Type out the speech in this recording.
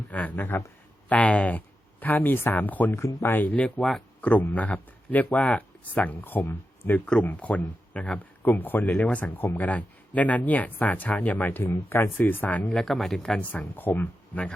นะครับ แต่ถ้ามี 3 คนขึ้นไปเรียกว่ากลุ่มนะครับ เรียกว่าสังคมหรือกลุ่มคนนะครับ กลุ่มคนหรือเรียกว่าสังคมก็ได้ ดังนั้นเนี่ยสาชะเนี่ยหมายถึงการสื่อสารและก็หมายถึงการสังคมนะ